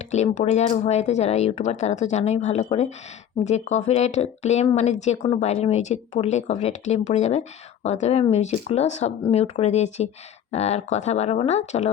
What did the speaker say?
Claim পড়ে যাওয়ার ভয়েতে, যারা ইউটিউবার তারা তো জানোই ভালো করে যে কপিরাইট ক্লেম মানে যে কোনো বাইরের মিউজিক পড়লেই কপিরাইট ক্লেম পড়ে যাবে। অতএব আমি মিউজিকগুলো সব মিউট করে দিয়েছি। আর কথা বাড়াবো না, চলো।